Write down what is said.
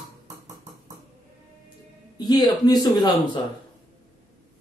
ये अपनी सुविधा अनुसार।